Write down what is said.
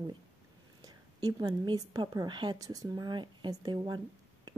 Even Miss Popper had to smile as they wondered.